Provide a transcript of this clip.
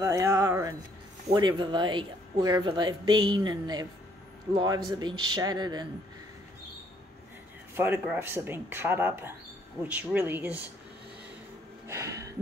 They are and wherever they've been, and their lives have been shattered and photographs have been cut up, which really is.